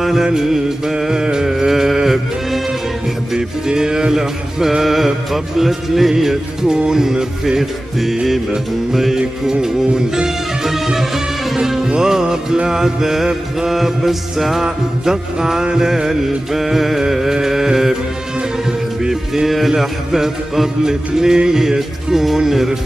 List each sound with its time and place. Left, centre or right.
0.0 s music: centre
3.3 s music: right
6.7 s music: right
8.9 s music: centre
9.5 s music: right
13.7 s music: centre
14.6 s music: centre
18.7 s music: right
19.4 s music: centre